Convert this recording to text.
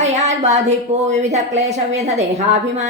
യാൽ ബാധിപ്പൂ വിവിധ ക്ലേശവ്യഥ ദേഹാഭിമാന.